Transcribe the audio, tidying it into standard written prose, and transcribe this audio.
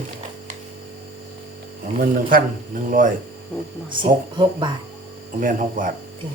11,100 16 บาท แม่น6 บาท